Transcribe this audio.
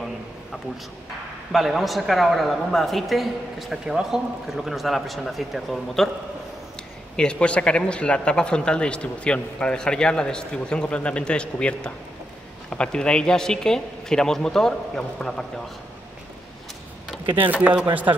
A pulso. Vale, vamos a sacar ahora la bomba de aceite que está aquí abajo, que es lo que nos da la presión de aceite a todo el motor. Y después sacaremos la tapa frontal de distribución para dejar ya la distribución completamente descubierta. A partir de ahí ya sí que giramos motor y vamos por la parte baja. Hay que tener cuidado con estas